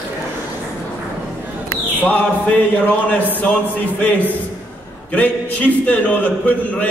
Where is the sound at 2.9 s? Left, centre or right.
Left.